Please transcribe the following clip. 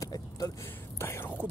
Дай руку.